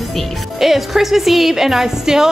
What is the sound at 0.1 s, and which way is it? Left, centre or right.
Speech, centre.